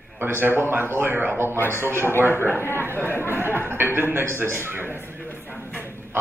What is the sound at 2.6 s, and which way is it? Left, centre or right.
Speech, left.